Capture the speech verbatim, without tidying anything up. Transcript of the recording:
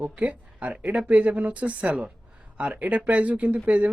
ওকে, আর এটা পেয়ে যাবেন হচ্ছে স্যালোয়ার। আর এটার প্রাইসও কিন্তু পেয়ে যাবেন।